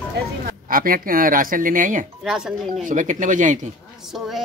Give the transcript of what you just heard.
आप यहाँ राशन लेने आई हैं? राशन लेने आई। सुबह कितने बजे आई थी? सुबह।